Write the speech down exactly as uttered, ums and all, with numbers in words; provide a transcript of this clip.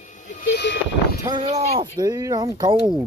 Turn it off, dude. I'm cold.